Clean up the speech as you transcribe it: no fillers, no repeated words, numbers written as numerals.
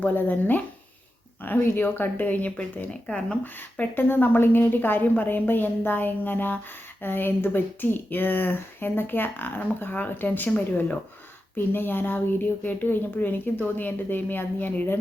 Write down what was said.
പോലെ തന്നെ ആ വീഡിയോ കണ്ടു കഴിഞ്ഞപ്പോഴത്തേനെ, കാരണം പെട്ടെന്ന് നമ്മളിങ്ങനെ ഒരു കാര്യം പറയുമ്പോൾ എന്താ, എങ്ങനെ, എന്ത് പറ്റി എന്നൊക്കെ നമുക്ക് ആ ടെൻഷൻ വരുമല്ലോ. പിന്നെ ഞാൻ ആ വീഡിയോ കേട്ട് കഴിഞ്ഞപ്പോഴും എനിക്കും തോന്നി, എന്റെ ദൈവമേ, അത് ഞാൻ.